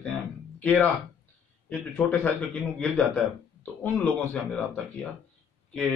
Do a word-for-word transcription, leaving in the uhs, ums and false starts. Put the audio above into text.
हैं केरा, ये जो छोटे साइज का किन्नू गिर जाता है, तो उन लोगों से हमने राब्ता किया कि।